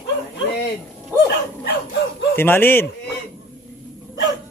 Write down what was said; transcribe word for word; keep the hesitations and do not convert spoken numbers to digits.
Timalin.